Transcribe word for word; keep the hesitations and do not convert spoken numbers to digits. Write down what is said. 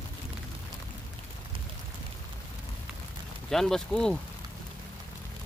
Hujan bosku.